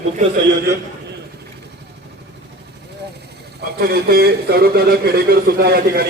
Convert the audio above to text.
मुख्य संयोजक आमचे नेते सौरभदादा खेडेकर सुद्धा या ठिकाणी.